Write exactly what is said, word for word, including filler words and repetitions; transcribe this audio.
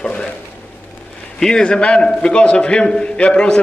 For that. He is a man, because of him, a Professor.